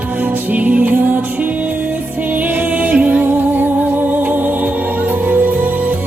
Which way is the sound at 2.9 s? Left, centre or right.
Right.